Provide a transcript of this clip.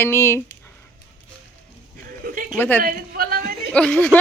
ની બધા.